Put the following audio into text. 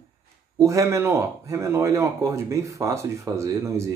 O Ré menor. O Ré menor ele é um acorde bem fácil de fazer, não exige